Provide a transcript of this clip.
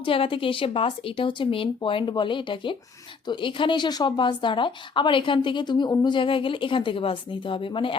জায়গা থেকে এসে বাস, এটা হচ্ছে মেন পয়েন্ট বলে এটাকে। তো এখানে এসে সব বাস দাঁড়ায়। আবার এখান থেকে তুমি অন্য জায়গায় গেলে এখান থেকে বাস নিতে হবে, মানে।